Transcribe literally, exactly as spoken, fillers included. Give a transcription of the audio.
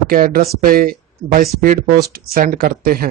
के एड्रेस पे by speed post send करते हैं।